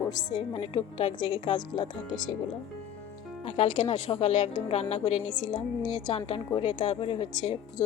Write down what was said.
করছে, মানে টুকটাক যে কাজগুলো থাকে সেগুলো। আর কালকে না সকালে একদম রান্না করে নিয়েছিলাম, নিয়ে চান টান করে তারপরে হচ্ছে পুজো।